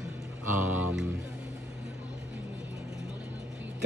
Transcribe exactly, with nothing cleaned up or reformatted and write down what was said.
Um,